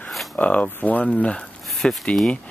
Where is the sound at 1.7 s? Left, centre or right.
Centre.